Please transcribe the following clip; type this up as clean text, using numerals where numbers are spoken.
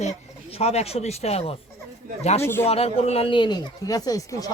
সব 120 টাকা গজ। যা শুধু অর্ডার করুন আর নিয়ে নিন, ঠিক আছে? স্ক্রিন।